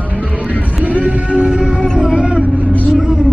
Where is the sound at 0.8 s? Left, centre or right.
Right.